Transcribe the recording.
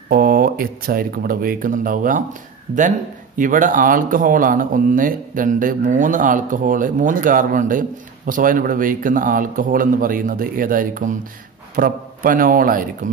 OH ആയിരിക്കും ഇവിടെ ഉപയോഗിക്കുന്നുണ്ടാവുക. Then ഇവിടെ ആൽക്കഹോളാണ്, 1 2 3 ആൽക്കഹോള്, 3 കാർബൺ ഉണ്ട്. അപ്പോൾ സ്വാഭാവികം ഇവിടെ ഉപയോഗിക്കുന്ന ആൽക്കഹോൾ എന്ന് പറയുന്നത് ഏതായിരിക്കും? പ്രൊപ്പനോളായിരിക്കും.